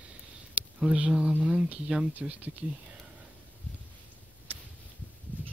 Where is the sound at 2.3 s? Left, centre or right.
Right.